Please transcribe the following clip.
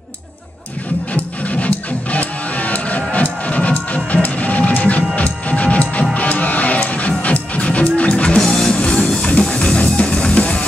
(no speech)